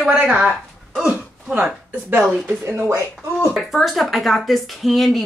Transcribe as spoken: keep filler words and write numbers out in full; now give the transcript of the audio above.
What I got. Ooh, hold on. This belly is in the way. Ooh. First up, I got this candy.